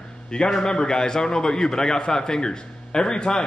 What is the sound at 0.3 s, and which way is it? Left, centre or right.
A man's voice, left.